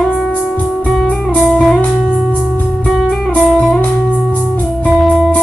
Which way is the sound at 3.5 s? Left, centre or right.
Centre.